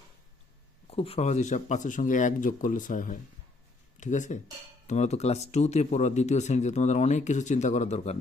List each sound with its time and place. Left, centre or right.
0.9 s speech: left